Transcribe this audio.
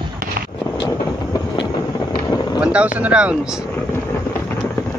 1,000 rounds.